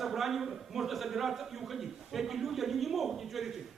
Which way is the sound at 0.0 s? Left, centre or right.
Centre.